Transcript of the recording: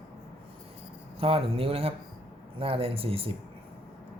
ท่อ 1 นิ้วนะครับ หน้าเลน 40